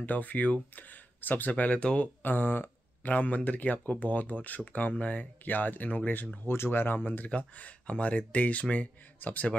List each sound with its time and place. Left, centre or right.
0.0 s speech: left
2.2 s speech: left
6.5 s speech: left
7.2 s speech: left